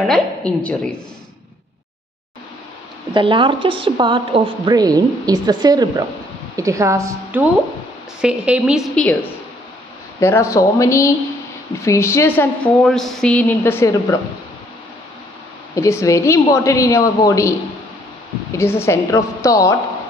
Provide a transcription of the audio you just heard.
Injuries. The largest part of brain is the cerebrum. It has two hemispheres. There are so many fissures and folds seen in the cerebrum. It is very important in our body. It is a center of thought.